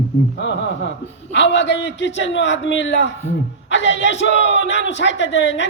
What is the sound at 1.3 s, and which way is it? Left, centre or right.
Speech, left.